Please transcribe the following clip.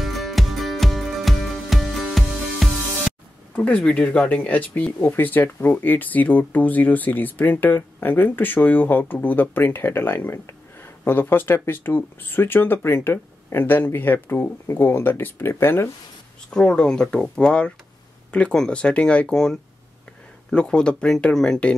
Today's video regarding HP OfficeJet Pro 8020 series printer. I'm going to show you how to do the print head alignment. Now the first step is to switch on the printer, and then we have to go on the display panel, scroll down the top bar, click on the setting icon, look for the printer